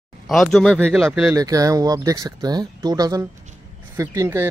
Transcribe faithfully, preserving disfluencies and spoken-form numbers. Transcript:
आज जो मैं व्हीकल आपके लिए लेके आया हूँ वो आप देख सकते हैं, दो हज़ार पंद्रह का।